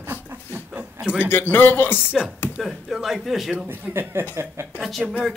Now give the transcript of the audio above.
You get nervous. Yeah, they're like this, you know. That's the American.